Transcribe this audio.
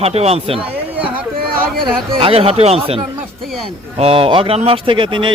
হাটেও আনছেন? আগের হাটেও আনছেন। ও, অগ্রাণ মাস থেকে তিনি।